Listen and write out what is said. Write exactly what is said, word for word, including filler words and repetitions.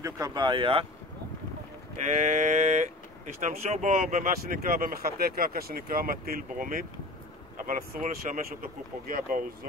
בדיוק הבעיה. השתמשו בו במה שנקרא, במחטא קרקע שנקרא מטיל ברומיד, אבל אסור לשמש אותו כי הוא פוגע באוזון.